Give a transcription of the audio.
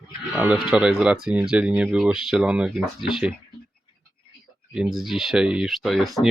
Ale wczoraj z racji niedzieli nie było ścielone, więc dzisiaj już to jest.